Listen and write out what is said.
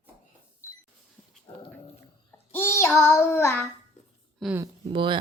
이어으아. 응, 뭐야?